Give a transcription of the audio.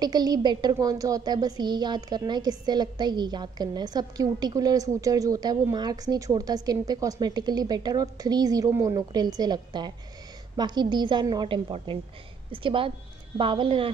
Cosmetically better कौन सा होता है, बस ये याद करना है, किससे लगता है ये याद करना है। सब क्यूटिकुलर सूचर जो होता है वो मार्क्स नहीं छोड़ता स्किन पे, कॉस्मेटिकली बेटर, और 3-0 मोनोक्रिल से लगता है। बाकी these are not important. इसके बाद बावल।